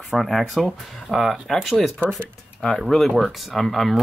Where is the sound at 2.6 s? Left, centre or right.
Centre.